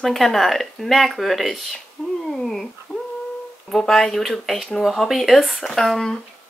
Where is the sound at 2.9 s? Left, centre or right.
Left.